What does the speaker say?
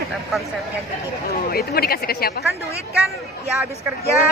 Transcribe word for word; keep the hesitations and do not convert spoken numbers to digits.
Konsepnya gitu. Oh, itu mau dikasih ke siapa? Kan duit kan ya habis kerja.